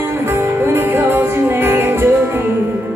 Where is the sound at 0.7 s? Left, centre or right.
Right.